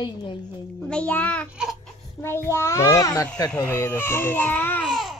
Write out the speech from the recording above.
भैया भैया बहुत नटखट हो गई है दोस्तों। भैया।